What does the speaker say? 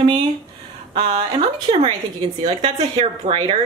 To me. And on the camera, I think you can see, like, that's a hair brighter.